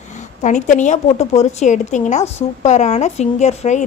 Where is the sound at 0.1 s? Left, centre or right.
Left.